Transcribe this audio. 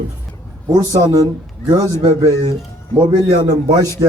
Bursa'nın göz bebeği, mobilyanın başkenti.